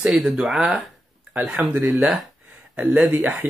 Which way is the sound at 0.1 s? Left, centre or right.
Centre.